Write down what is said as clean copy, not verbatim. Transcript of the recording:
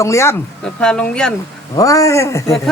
รงเรียน รถผ่านโรงเรียน โอ้ย รถ